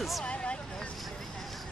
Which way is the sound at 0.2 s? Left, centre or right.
Left.